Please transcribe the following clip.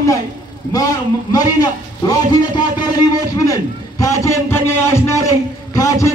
ላይ መሪና ዋቲነ ታበረ ሊሞት ብለን ታቼም ተኛ ያሽናረይ ታቼ።